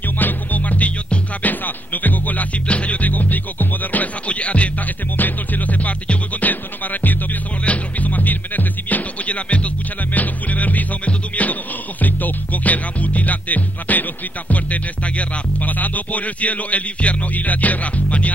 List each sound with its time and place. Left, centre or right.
0.2 s music: left
2.7 s music: left
3.1 s music: left
5.1 s music: left
7.6 s music: left